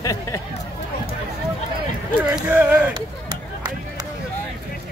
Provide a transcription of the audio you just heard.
Very good.